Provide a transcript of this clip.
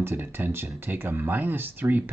Attention, take a -3.